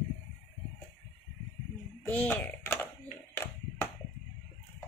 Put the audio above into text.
There.